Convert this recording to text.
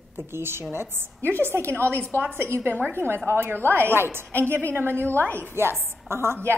The Giesche units. You're just taking all these blocks that you've been working with all your life, right, and giving them a new life. Yes. Uh-huh.